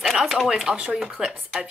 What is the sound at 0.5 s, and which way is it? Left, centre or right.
Speech, centre.